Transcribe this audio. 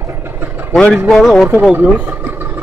Buna biz bu arada orta kol diyoruz.